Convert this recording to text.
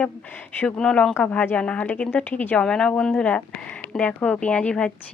শুকনো লঙ্কা ভাজা, না হলে কিন্তু ঠিক জমে না বন্ধুরা। দেখো পেঁয়াজি ভাজছি।